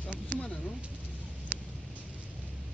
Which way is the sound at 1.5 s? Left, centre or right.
Right.